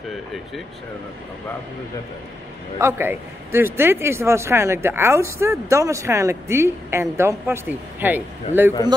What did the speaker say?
XX en het later de ZS. Oké, dus dit is waarschijnlijk de oudste, dan waarschijnlijk die en dan pas die. Hey, leuk om dat.